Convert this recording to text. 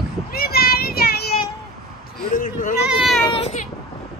नहीं, बैठ जाइए।